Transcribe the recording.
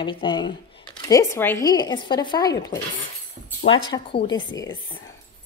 Everything. This right here is for the fireplace. Watch how cool this is.